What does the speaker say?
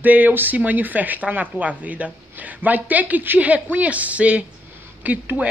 Deus se manifestar na tua vida. Vai ter que te reconhecer que tu